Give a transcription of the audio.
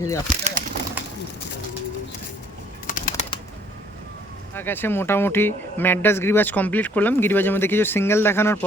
গেছে মোটামুটি ম্যাড্রাস গিরিবাজ কমপ্লিট করলাম। গিরিবাজের মধ্যে কিছু সিঙ্গেল দেখানোর পর।